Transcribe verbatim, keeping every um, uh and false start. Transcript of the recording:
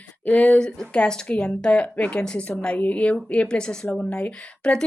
ఏ క్యాస్ట్కి ఎంత వేకెన్సీస్ ఉన్నాయి, ఏ ఏ ప్లేసెస్లో ఉన్నాయి, ప్రతి.